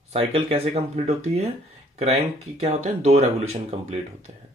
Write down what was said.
Cycle कैसे complete होती है? क्रैंक की क्या होते हैं, दो रेवोल्यूशन कंप्लीट होते हैं।